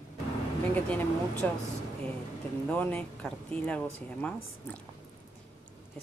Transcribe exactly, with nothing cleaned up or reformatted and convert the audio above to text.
Ven que tiene muchos eh, tendones, cartílagos y demás. Bueno,